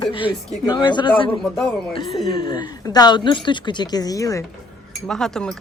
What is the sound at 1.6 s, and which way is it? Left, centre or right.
Speech, centre.